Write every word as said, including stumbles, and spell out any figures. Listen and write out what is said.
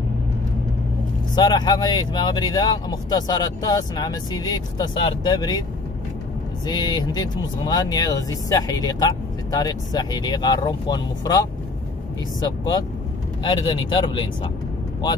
صراحة غايت ما بريدة مختصرة طاس نعم سيدي تختصر الدبريد زي هندين مزغنغان زي الساحلي قاع زي الطريق الساحلي غار rond-point مفرا السكوت أردني تربلينصا.